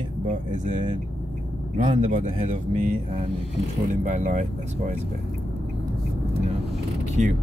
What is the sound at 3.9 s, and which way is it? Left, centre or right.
Speech, right.